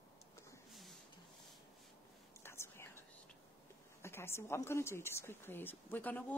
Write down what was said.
That's weird. Okay, so what I'm going to do just quickly is we're going to walk.